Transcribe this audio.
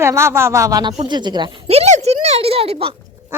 வா வா வா வா, நான் பிடிச்சி வச்சுக்கிறேன். இல்லை, சின்ன அடிதான் அடிப்பான்.